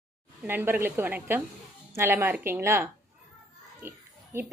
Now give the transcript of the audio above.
நண்பர்களுக்கு வணக்கம். நலமாக இருக்கீங்களா? இப்போ.